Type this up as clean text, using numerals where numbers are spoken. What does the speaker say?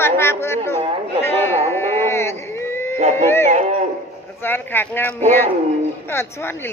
อนพาเพิ่นลูก ซ้อนขากงามเมีย อ่อนซ้อนอีหลี